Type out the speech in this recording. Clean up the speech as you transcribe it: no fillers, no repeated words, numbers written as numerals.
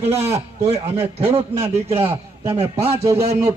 તો અમે ખેડૂતના દીકરા, તમે 5,000નું.